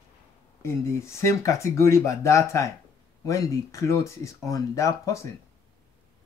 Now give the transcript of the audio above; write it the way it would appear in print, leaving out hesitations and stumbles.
In the same category by that time when the clothes is on that person.